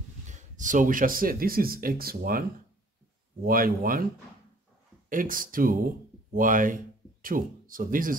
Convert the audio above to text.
So we shall say this is x1, y1, x2, y2. So this is